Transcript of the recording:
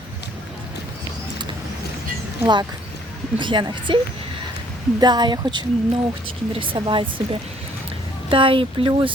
Лак для ногтей. Да, я хочу ногтики нарисовать себе. Да, и плюс.